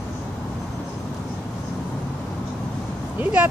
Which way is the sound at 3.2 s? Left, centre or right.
Centre.